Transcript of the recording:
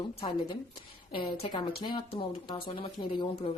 Terledim. Tekrar makineye attım olduktan sonra makineyi de yoğun program.